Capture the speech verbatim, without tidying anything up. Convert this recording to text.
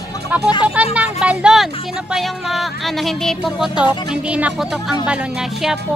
Paputokan ng balon. Sino pa yung ma, ano, hindi puputok, hindi naputok ang balon niya, siya po.